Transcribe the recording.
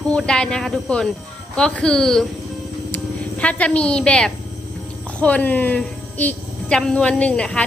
พูดได้นะคะทุกคนก็คือ ถ้าจะมีแบบ คน อีกจำนวนหนึ่งนะคะ